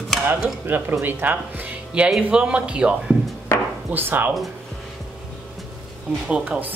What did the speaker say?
Já aproveitar. E aí vamos aqui, ó, o sal. Vamos colocar o